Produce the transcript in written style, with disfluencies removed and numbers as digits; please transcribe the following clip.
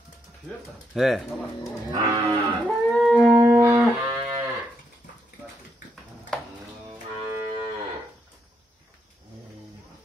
Chita? É.